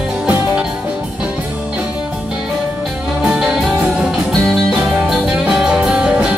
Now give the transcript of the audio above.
(no speech)